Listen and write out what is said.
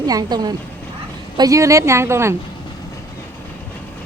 หยังตรงนั้น ไปยืนเฮ็ดหยังตรงนั้น